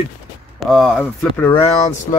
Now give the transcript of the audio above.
I'm gonna flip it around.